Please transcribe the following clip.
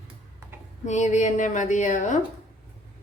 ഇനി ഇത് തന്നെ മതിയാവും.